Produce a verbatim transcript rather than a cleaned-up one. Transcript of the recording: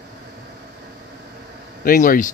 Ring where you.